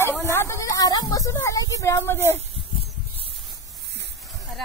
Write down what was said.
ना तुझे आराम बसून आलाय की बेळामध्ये.